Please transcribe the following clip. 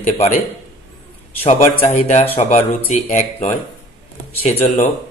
পারে। সবার চাহিদা, সবার রুচি এক নয়, সেজন্য।